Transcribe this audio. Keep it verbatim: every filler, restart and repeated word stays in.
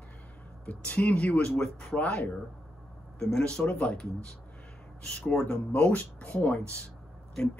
The team he was with prior, the Minnesota Vikings, scored the most points in